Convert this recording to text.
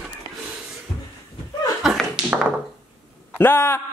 Nah!